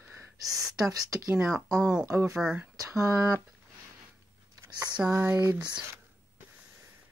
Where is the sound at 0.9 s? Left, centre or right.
Right.